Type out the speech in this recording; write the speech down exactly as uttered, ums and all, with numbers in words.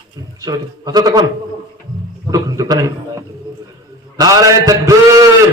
Hata takon. Duk duk. Naraye takbir.